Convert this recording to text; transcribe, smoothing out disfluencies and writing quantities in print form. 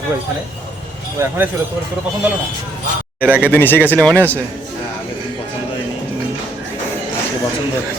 এখানে ও এখন এসে তোর পছন্দ হলো না? এর আগের দিন এসে গেছিলে, মনে আছে? হ্যাঁ, আগের দিন পছন্দ হয়নি, আজকে পছন্দ হচ্ছে।